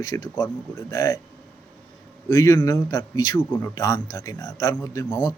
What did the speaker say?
সে তো কর্ম করে দেয়। ওই জন্য তার পিছু কোনো টান থাকে না, তার মধ্যে মমত্ব।